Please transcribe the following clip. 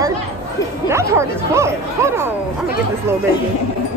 That's hard as fuck. Hold on. I'm gonna get this little baby.